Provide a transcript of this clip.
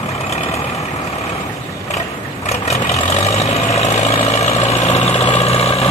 (no speech)